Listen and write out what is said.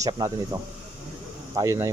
Shop natin ito. Tayo na yung